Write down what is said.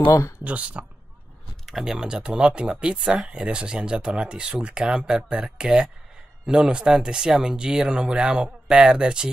Giusto. Abbiamo mangiato un'ottima pizza e adesso siamo già tornati sul camper perché nonostante siamo in giro non volevamo perderci.